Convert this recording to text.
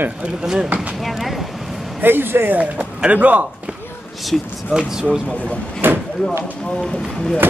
Hej tjejer! Är det bra? Shit, jag hade sovit som allihopa. Är det bra? Ja.